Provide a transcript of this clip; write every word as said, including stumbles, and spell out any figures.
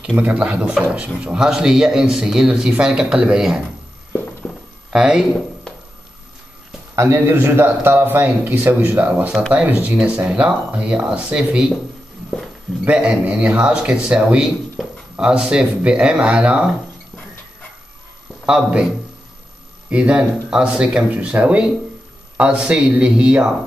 كما كتلاحظوا في سميتو H اللي هي N C، هي الارتفاع اللي كنقلب عليه هنا. اي غادي ندير جداء الطرفين كيساوي جداء الوسطين باش تجينا سهلة، هي A C في B M، يعني H كتساوي A C في B M على A B. إذا A C كم تساوي؟ A C اللي هي.